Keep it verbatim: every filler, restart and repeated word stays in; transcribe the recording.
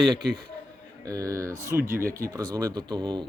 Деяких е, суддів, які призвели до того.